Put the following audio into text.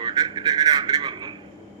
പോയിട്ട് ഇദ്ദേഹം രാത്രി വന്നു.